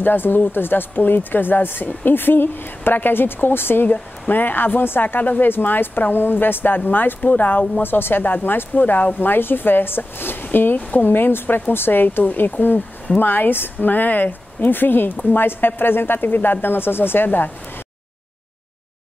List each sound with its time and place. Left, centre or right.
0.0 s speech: left